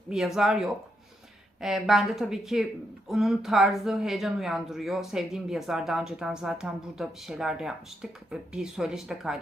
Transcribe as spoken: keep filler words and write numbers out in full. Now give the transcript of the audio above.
Bir yazar yok. E, ben de tabii ki onun tarzı heyecan uyandırıyor. Sevdiğim bir yazar. Daha önceden zaten burada bir şeyler de yapmıştık. E, bir söyleşi de.